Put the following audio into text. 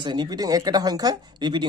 Repeating, একেটা সংখ্যাই repeating.